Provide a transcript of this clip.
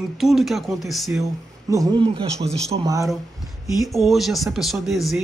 Em tudo que aconteceu, no rumo que as coisas tomaram, e hoje essa pessoa deseja.